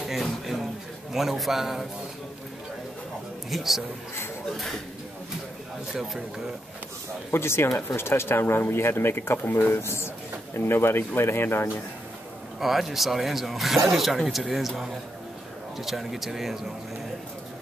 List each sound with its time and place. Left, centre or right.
0.1 s a sound: centre
1.1 s speech: centre
3.4 s speech: centre
7.2 s speech: left
12.5 s speech: centre
15.8 s speech: centre